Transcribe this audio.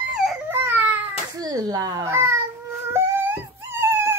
是啦。